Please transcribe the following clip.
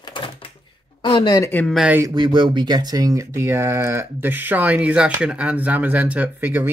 And then in May, we will be getting the shiny Zacian and Zamazenta figurine.